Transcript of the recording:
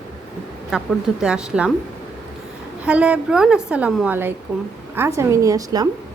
কাপড় ধুতে আসলাম। Hello everyone, আসসালামু আলাইকুম। আজ আমি নিয়ে আসলাম।